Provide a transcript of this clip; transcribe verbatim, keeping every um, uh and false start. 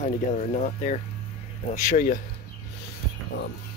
Tying together a knot there, and I'll show you um,